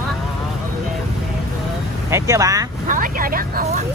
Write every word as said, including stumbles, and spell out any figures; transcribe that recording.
Hết chưa bà? Hết rồi đó con.